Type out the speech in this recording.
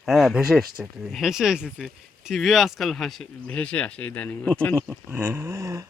হ্যাঁ, ভেসে এসছে টিভি। ভেসে এসেছে টিভিও আজকাল ভেসে আসে ইদানিং, বুঝছেন?